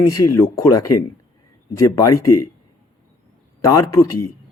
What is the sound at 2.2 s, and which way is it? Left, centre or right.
Speech, left.